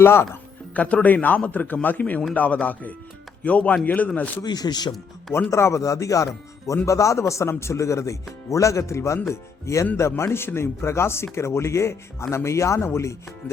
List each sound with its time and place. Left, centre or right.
0.0 s speech: left
0.7 s a man's voice: centre
4.4 s speech: left
5.5 s speech: left